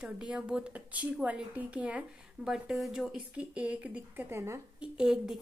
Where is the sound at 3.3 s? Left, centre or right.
Centre.